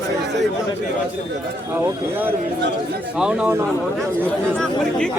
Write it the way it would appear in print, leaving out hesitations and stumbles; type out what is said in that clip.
Okay, అవునవునవును.